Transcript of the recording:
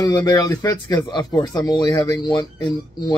Of them barely fits because, of course, I'm only having one